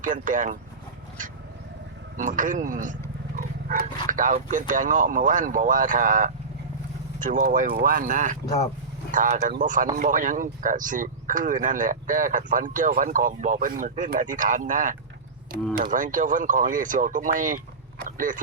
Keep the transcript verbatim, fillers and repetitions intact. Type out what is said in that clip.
เปลี่ยนแปลง มันขึ้น กล่าวเปลี่ยนแปลงเนาะเมื่อวานบอกว่าถ้า ที่ว่าไว้เมื่อวานนะ ครับ ถ้ากันบ่ฝันบ่หยังก็สิคือนั่นแหละ แต่คันฝันเกี่ยวฝันของบอกเพิ่นเมื่อคืนอธิษฐานนะ อืม คันฝันเกี่ยวฝันของเลขสิออกตัวใหม่ เลข